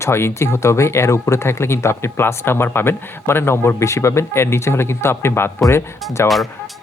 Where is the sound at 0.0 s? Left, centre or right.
Left.